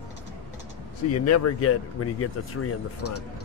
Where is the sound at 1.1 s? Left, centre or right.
Left.